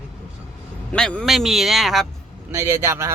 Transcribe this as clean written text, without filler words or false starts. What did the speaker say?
ไม่มีแน่ครับ ในเรือนจำนะครับ